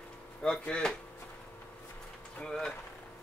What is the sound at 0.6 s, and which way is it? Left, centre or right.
Speech, centre.